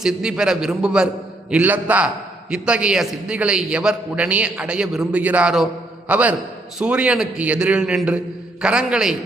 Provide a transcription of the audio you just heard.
சித்தி பெற விரும்புவர். இல்லத்தார், இத்தகைய சித்திகளை எவர் உடனே அடைய விரும்புகிறாரோ அவர் சூரியனுக்கு எதிரில் நின்று கரங்களை